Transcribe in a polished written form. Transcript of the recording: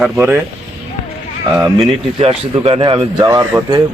তারপরে মিনিট নিতে আসছি দোকানে। আমি যাওয়ার পথে।